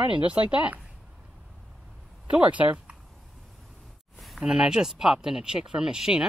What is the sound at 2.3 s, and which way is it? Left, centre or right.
Speech, right.